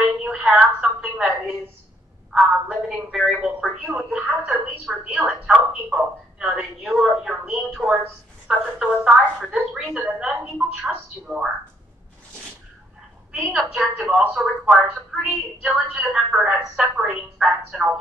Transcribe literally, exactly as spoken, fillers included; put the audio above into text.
When you have something that is uh, limiting variable for you, you have to at least reveal it. Tell people, you know, that you are you're lean towards such and so a size for this reason, and then people trust you more. Being objective also requires a pretty diligent effort at separating facts and opinions.